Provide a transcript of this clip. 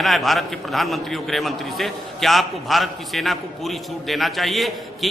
है भारत के प्रधानमंत्री और गृह मंत्री से कि आपको भारत की सेना को पूरी छूट देना चाहिए कि।